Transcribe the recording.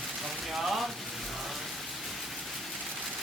정면.